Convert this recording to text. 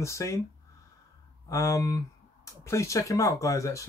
The scene. Please check him out, guys, actually.